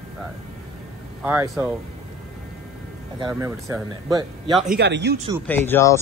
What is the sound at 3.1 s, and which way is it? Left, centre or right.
Speech, centre.